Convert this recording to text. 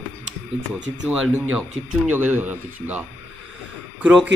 그렇죠. 집중할 능력, 집중력에도 영향 끼친다. 그렇기.